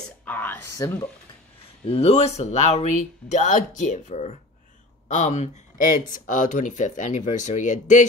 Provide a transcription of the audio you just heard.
Awesome book. Louis Lowry, The Giver. It's a 25th anniversary edition.